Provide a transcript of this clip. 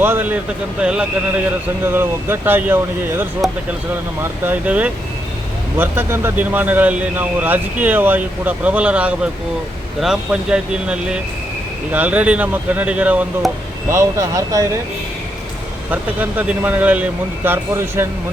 ಗೋವಾದಲ್ಲಿ ಇರ್ತಕ್ಕಂಥ ಎಲ್ಲ ಕನ್ನಡಿಗರ ಸಂಘಗಳು ಒಗ್ಗಟ್ಟಾಗಿ ಅವನಿಗೆ ಎದುರಿಸುವಂಥ ಕೆಲಸಗಳನ್ನು ಮಾಡ್ತಾ ಇದ್ದೇವೆ. ಬರ್ತಕ್ಕಂಥ ದಿನಮಾನಗಳಲ್ಲಿ ನಾವು ರಾಜಕೀಯವಾಗಿ ಕೂಡ ಪ್ರಬಲರಾಗಬೇಕು. ಗ್ರಾಮ ಪಂಚಾಯತಿನಲ್ಲಿ ಈಗ ಆಲ್ರೆಡಿ ನಮ್ಮ ಕನ್ನಡಿಗರ ಒಂದು ಬಾವುಟ ಹಾರ್ತಾ ಇದೆ. ಬರ್ತಕ್ಕಂಥ ದಿನಮಾನಗಳಲ್ಲಿ ಮುಂದೆ ಕಾರ್ಪೊರೇಷನ್.